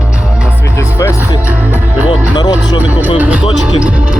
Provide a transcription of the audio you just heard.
На Світязь Фесті. І от народ, що не купив квиточки.